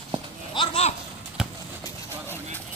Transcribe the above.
Armo!